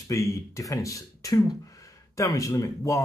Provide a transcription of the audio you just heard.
Speed, defense 2, damage limit 1.